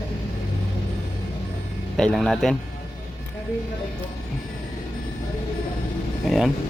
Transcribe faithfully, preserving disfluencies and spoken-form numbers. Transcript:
Tayo lang natin. Ayan.